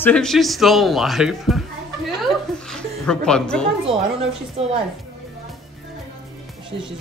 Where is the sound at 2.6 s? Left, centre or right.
Centre.